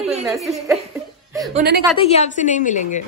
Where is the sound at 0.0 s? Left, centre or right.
Centre.